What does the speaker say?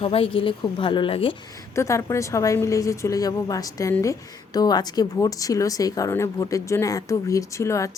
সবাই গেলে খুব ভালো লাগে। তো তারপরে সবাই মিলে যে চলে যাব বাস স্ট্যান্ডে। তো আজকে ভোট ছিল, সেই কারণে ভোটের জন্য এত ভিড় ছিল আর।